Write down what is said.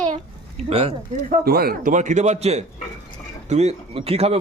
হ্যাঁ, তোমার খিদে পাচ্ছে? তুমি কি খাবে?